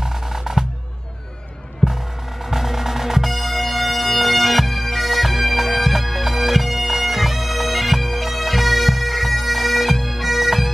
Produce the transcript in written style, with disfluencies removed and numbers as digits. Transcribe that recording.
(no speech)